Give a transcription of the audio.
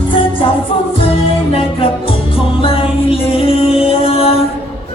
ถ้าจ่ายฟุ่มเฟือยในกระปุกคงไม่เหลือ